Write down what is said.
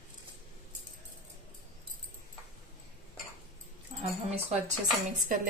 अब हम इसको अच्छे से मिक्स कर लें।